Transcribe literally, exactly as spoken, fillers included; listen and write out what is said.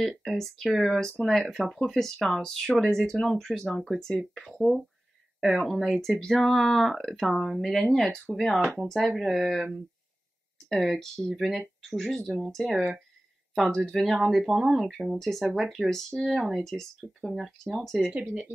Est-ce que ce qu'on a, enfin, professe-, enfin, sur les étonnantes plus d'un côté pro, euh, on a été bien, enfin, Mélanie a trouvé un comptable euh, euh, qui venait tout juste de monter, euh, enfin, de devenir indépendant, donc euh, monter sa boîte lui aussi. On a été ses toutes premières clientes et Cabinet.